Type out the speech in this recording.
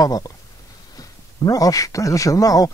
No, nou.